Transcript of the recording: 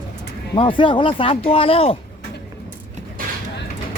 มาเอาเสื้อคนละสามตัวเร็ว